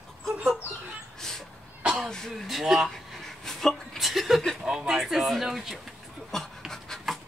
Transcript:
Oh, dude. Wow. Oh my This is god. no joke.